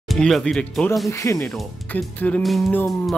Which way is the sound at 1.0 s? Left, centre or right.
Left.